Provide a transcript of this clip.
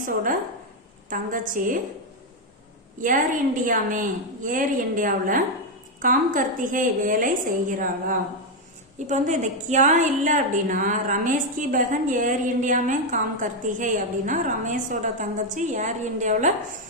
ரமேஷோட தங்கச்சி ஏர் இந்தியாமே, ஏர் இந்தியாவில் காம் கர்த்திகை வேலை செய்கிறாளா? இப்போ வந்து இந்த கியா இல்லை அப்படின்னா ரமேஷ் கி பெகன் ஏர் இந்தியாமே காம் கர்த்திகை அப்படின்னா ரமேஷோட தங்கச்சி ஏர் இந்தியாவில்.